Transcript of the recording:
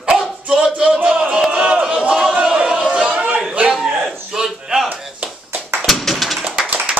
Up! Draw, draw, draw, draw, draw, draw, draw, draw. Yeah, good. Yeah.